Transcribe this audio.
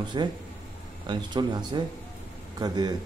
उसे अनइंस्टॉल यहाँ से कर दे।